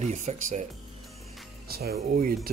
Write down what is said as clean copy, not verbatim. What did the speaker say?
Do you fix that? So all you do